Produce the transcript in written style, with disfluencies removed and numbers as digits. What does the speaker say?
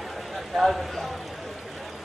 अपना ख्याल रखना।